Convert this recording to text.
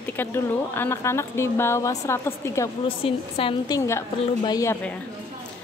Tiket dulu, anak-anak di bawah 130 cm nggak perlu bayar ya.